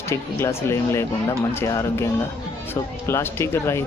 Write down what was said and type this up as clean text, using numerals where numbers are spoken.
గ్లాసులు ఏం లేకుండా మంచి ఆరోగ్యంగా, సో ప్లాస్టిక్ రహిత.